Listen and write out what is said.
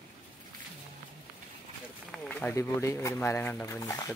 അടിപൊളി ഒരു മരം കണ്ടപ്പോൾ.